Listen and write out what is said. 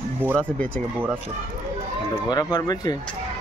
बोरा से बेचेंगे, बोरा से। तो बोरा पर बेचे।